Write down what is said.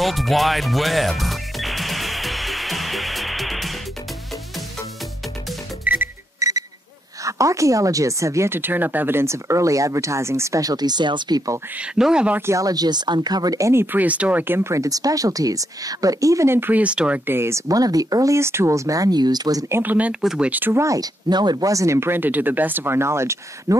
World Wide Web. Archaeologists have yet to turn up evidence of early advertising specialty salespeople, nor have archaeologists uncovered any prehistoric imprinted specialties. But even in prehistoric days, one of the earliest tools man used was an implement with which to write. No, it wasn't imprinted to the best of our knowledge, nor